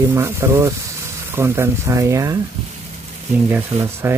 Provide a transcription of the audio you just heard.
Simak terus konten saya hingga selesai.